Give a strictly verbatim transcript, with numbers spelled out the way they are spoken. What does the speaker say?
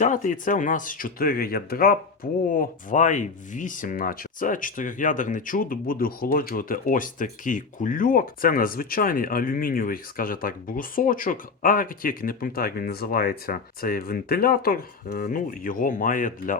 Це у нас чотири ядра по Y вісім, наче. Це чотириядерне чудо буде охолоджувати ось такий кульок. Це незвичайний алюмінієвий, скажімо так, брусочок, Arctic, не пам'ятаю, як він називається, цей вентилятор. Е, Ну, його має для